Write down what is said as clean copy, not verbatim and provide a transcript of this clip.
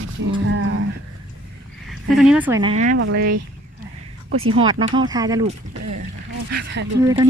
ค่ะ เฮ้ยตรงนี้ก็สวยนะ บอกเลยกูสีหอดเนาะเข้าทายจะลูก เออเข้ามาถ่ายรูป เออตรง